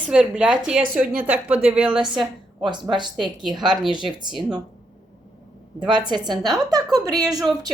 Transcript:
Сверблять, я сьогодні так подивилася. Ось, бачите, які гарні живці. Ну, 20 см. Отак обріжу.